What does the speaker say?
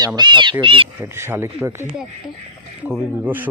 আমরা সাথে এটি শালিক পাখি, খুবই বিভৎস।